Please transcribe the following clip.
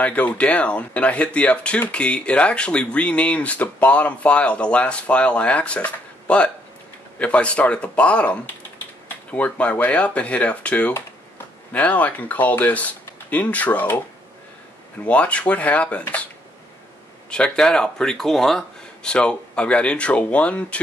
I go down and I hit the F2 key, it actually renames the bottom file, the last file I accessed. But if I start at the bottom and work my way up and hit F2, now I can call this intro and watch what happens. Check that out. Pretty cool, huh? So I've got intro 1, 2,